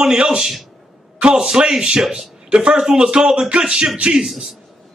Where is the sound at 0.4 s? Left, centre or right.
Centre.